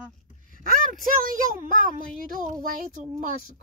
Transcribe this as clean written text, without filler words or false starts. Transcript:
I'm telling your mama you doing way too much.